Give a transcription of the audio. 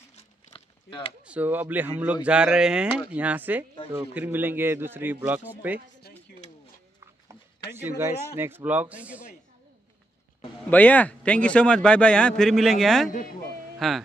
सो अब हम लोग जा रहे हैं यहाँ से, तो फिर मिलेंगे दूसरी ब्लॉग्स पे। See you guys next vlogs. भैया thank you so much, bye bye. हाँ फिर मिलेंगे। हाँ।